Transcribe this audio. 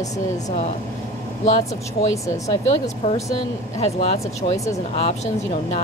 This is lots of choices. So I feel like this person has lots of choices and options, you know, not